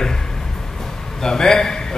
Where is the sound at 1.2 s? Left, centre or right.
Centre.